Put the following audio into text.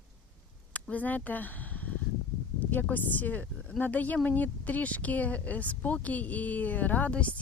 Ви знаєте, якось надає мені трішки спокій і радості.